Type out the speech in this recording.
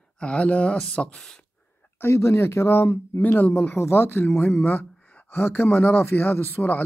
على السقف. أيضا يا كرام من الملحوظات المهمة كما نرى في هذه الصورة.